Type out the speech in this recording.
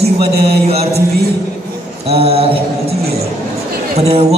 Kepada URTV, URTV ya? Kepada.